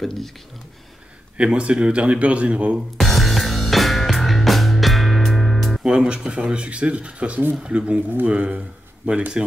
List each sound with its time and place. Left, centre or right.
0.0 s speech: centre
1.4 s speech: right
3.0 s music: centre
5.9 s speech: centre